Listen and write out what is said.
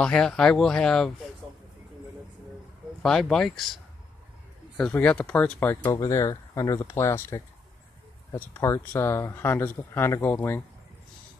I will have 5 bikes, because we got the parts bike over there under the plastic. That's a parts Honda Goldwing.